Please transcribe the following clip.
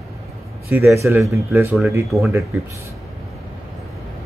See, the SL has been placed already 200 pips.